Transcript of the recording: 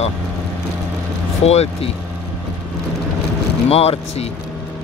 Folti, Marci.